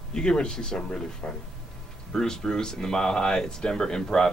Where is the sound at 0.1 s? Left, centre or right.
Left.